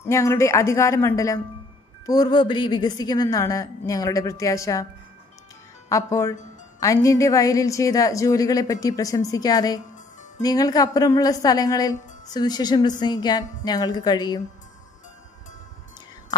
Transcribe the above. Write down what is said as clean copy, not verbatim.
ഞങ്ങളുടെ അധികാരമണ്ഡലം പൂർവോപരി വികസിക്കുമെന്നാണ് ഞങ്ങളുടെ പ്രത്യാശ. അപ്പോൾ അന്യന്റെ വയലിൽ ചെയ്ത ജോലികളെപ്പറ്റി പ്രശംസിക്കാതെ നിങ്ങൾക്കപ്പുറമുള്ള സ്ഥലങ്ങളിൽ സുവിശേഷം പ്രസംഗിക്കാൻ ഞങ്ങൾക്ക് കഴിയും.